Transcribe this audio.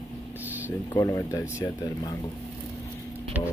5.97 el mango.